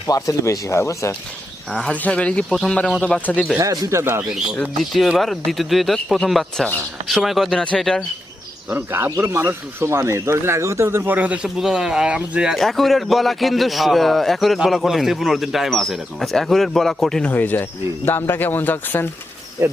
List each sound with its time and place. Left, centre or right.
0.1 s speech: left
1.7 s speech: centre
3.6 s speech: right
4.6 s speech: centre
8.7 s speech: right
11.4 s speech: centre
17.2 s speech: left
19.6 s speech: right